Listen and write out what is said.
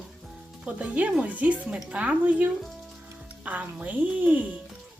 Подаємо зі сметаною, а ми.